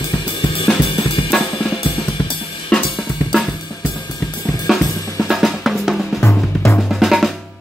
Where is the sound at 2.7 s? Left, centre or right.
Centre.